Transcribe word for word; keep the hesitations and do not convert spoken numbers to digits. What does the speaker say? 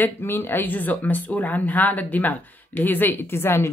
مين أي جزء مسؤول عنها للدماغ، اللي هي زي اتزان.